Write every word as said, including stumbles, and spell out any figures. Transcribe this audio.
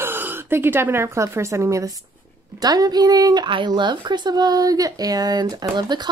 Thank you, Diamond Art Club, for sending me this diamond painting. I love Chrissa Bug and I love the color.